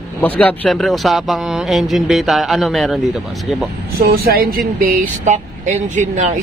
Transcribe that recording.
Boss Gab, syempre usapang engine bay tayo. Ano meron dito, boss? Sige po. So sa engine bay, stock engine ng